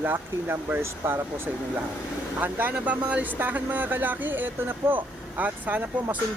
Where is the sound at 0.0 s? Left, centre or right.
Right.